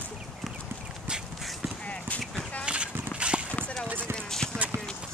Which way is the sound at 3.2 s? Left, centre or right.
Right.